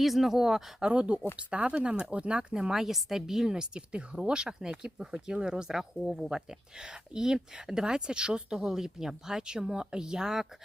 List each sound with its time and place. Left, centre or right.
0.0 s speech: centre
0.9 s speech: centre
6.2 s speech: centre